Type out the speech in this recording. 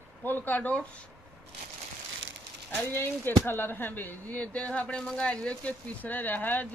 Polka dots. अरे ये इनके कलर हैं भाई, ये देख अपने मंगा लिए, एक एक पीस रह रहा है।